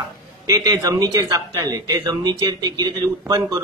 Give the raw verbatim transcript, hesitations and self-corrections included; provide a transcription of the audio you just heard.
ते ते जमनीचेर जगताले, ते जमनीचेर ते कितें तरी उत्पन्न करून.